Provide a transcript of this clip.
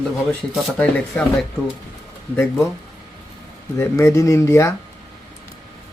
সুন্দরভাবে সেই কথাটাই লেখছে। আমরা একটু দেখব যে মেড ইন ইন্ডিয়া।